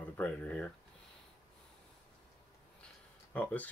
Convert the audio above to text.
The Predator here. Oh, this